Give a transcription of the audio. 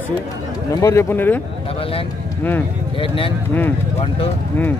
Number చెప్పు నీది. 9989 12.